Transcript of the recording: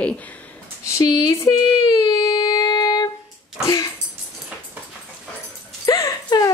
She's here!